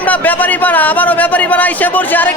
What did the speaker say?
আমরা ব্যাপারী পাড়া, আবারও ব্যাপারী পাড়া এসে পড়ছি। আরেক।